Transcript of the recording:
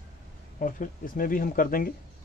और फिर इसमें भी हम कर देंगे।